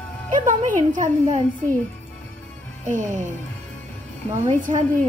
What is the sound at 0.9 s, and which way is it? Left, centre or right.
Speech, right.